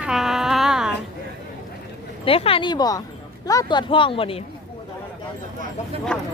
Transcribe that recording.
ค่ะ ได้ค่ะนี่บ่รอตรวจท้องบ่นี่